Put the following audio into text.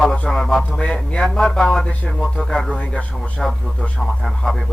আলোচনার মাধ্যমে মিয়ানমার বাংলাদেশের মধ্যকার রোহিঙ্গা সমস্যা দ্রুত সমাধান হবে।